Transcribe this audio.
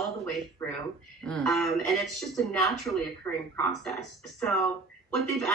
the way through. And it's just a naturally occurring process. So what they've